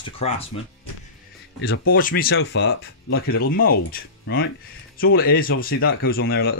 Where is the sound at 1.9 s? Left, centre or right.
Left.